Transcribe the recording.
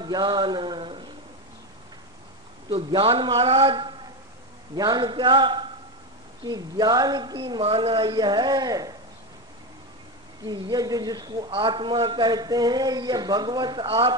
ज्ञान। तो ज्ञान महाराज, ज्ञान क्या? कि ज्ञान की माना यह है कि ये जो जिसको आत्मा कहते हैं, ये भगवत आप।